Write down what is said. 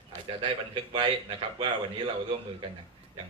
อาจจะได้บันทึกไว้นะครับว่าวันนี้เราร่วมมือกันอย่าง